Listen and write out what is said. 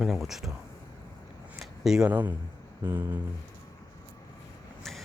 청양고추도. 이거는.